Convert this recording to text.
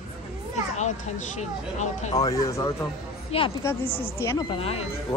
It's our turn soon. Our turn. Oh, yeah, it's our turn? Yeah, because this is the end of the line.